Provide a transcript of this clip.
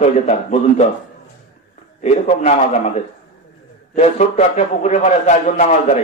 হয়ে যেত, বুঝুন তো। এরকম নামাজ আমাদের। ছোট্ট একটা পুকুরে পারে চারজন নামাজ দাঁড়াই।